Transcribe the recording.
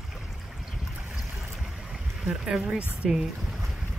That every state